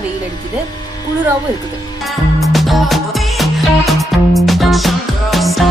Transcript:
வெயில் அடிக்குது, குளிராகவும் இருக்குது.